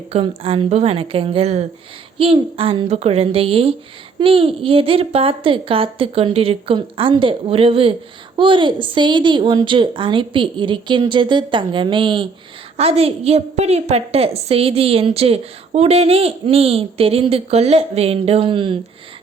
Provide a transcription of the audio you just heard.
அன்பு வணக்கங்கள். என் அன்பு குழந்தையே, நீ எதிர்பார்த்து காத்து கொண்டிருக்கும் அந்த உறவு ஒரு செய்தி ஒன்று அனுப்பி இருக்கின்றது தங்கமே. அது எப்படிப்பட்ட செய்தி என்று உடனே நீ தெரிந்து கொள்ள வேண்டும்.